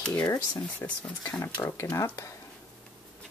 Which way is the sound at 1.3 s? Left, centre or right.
Left.